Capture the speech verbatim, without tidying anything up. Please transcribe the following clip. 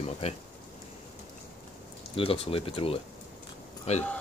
Kaj? Glej, kako so lepe trule. Ajde.